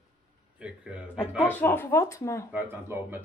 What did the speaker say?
Ik ben Het kost wel even wat, maar... buiten aan het lopen met.